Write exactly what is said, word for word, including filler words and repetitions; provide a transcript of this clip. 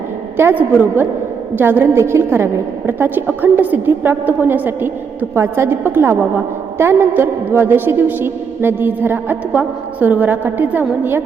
त्याचबरोबर जागरण देखील करावे. व्रताची अखंड सिद्धी प्राप्त होण्यासाठी तुपाचा दीपक लावावा. त्यानंतर द्वादशी दिवशी नदी, झरा अथवा सरोवराकाठी जाऊन या.